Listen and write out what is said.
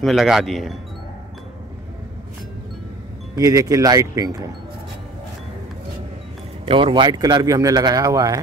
में लगा दिए हैं। ये देखिए लाइट पिंक है और वाइट कलर भी हमने लगाया हुआ है।